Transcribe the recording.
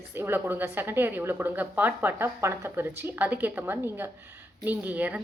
இவ்வளோ கொடுங்க, second year இவ்வளோ கொடுங்க, பார்ட் பார்ட்டாக பணத்தை பிரித்து அதுக்கேற்ற மாதிரி நீங்கள் இறந்து.